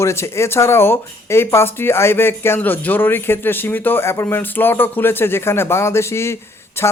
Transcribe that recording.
করেছে। এছাড়াও এই 5টি আইভ্যাক কেন্দ্র জরুরি ক্ষেত্রে সীমিত অ্যাপয়েন্টমেন্ট স্লটও খুলেছে, যেখানে বাংলাদেশি।